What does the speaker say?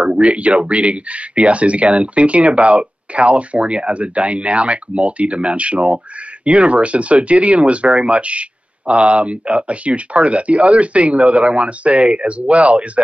Reading the essays again and thinking about California as a dynamic, multidimensional universe. And so Didion was very much a huge part of that. The other thing, though, that I want to say as well is that